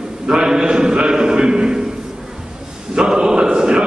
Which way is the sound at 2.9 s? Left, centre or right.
Centre.